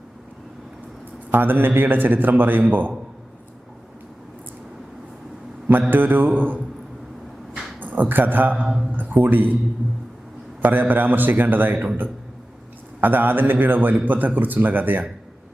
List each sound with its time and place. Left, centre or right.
1.3 s a man's voice: right
5.9 s a man's voice: right
7.8 s a man's voice: right
8.6 s speech: centre
9.0 s a man's voice: right
10.6 s a man's voice: right
13.0 s a man's voice: right